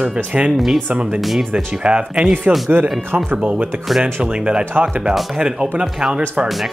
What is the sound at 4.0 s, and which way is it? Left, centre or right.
Speech, right.